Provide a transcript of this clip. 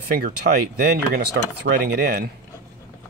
Finger tight, then you're going to start threading it in.